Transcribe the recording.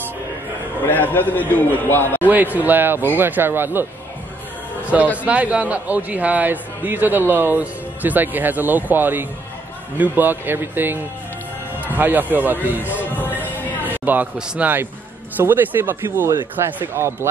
But it has nothing to do with wild. Way too loud, but we're gonna try to ride. Look. So Snipe on the OG highs. These are the lows. Just like it has a low quality, nubuck, everything. How y'all feel about these? Box with Snipe. So what they say about people with a classic all black?